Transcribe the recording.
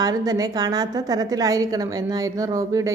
ആരും തന്നെ കാണാത്ത തരത്തിലായിരിക്കണം എന്നായിരുന്നു റോബിയുടെ.